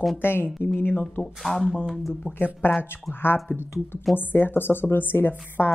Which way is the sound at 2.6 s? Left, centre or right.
Left.